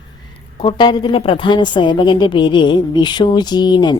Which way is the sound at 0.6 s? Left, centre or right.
Left.